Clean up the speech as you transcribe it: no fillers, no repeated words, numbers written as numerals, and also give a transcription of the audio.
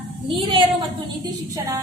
ನೀರೇರು ಮತ್ತು ನೀತಿ ಶಿಕ್ಷಣ.